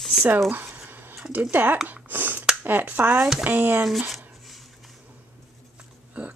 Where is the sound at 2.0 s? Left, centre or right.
Right.